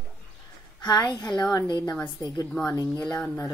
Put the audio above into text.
Hi hello అండి, నమస్తే, good morning. ఎలా ఉన్నారు?